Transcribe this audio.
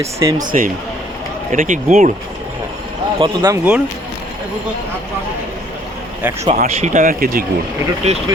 Same same. এটা কি গুড়? কত দাম গুড়? 180 টাকা কেজি গুড়। এটা টেস্ট।